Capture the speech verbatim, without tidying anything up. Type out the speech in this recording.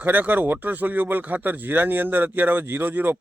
ખરેખર water soluble ખાતર જીરાની અંદર અત્યારે હવે જીરો જીરો.